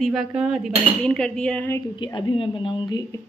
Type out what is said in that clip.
दीवा ने क्लीन कर दिया है क्योंकि अभी मैं बनाऊंगी।